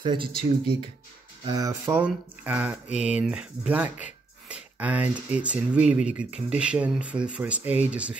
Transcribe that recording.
32 gig phone in black, and it's in really, really good condition for its age. There's a